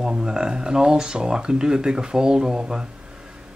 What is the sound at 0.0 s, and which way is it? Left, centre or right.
Speech, centre.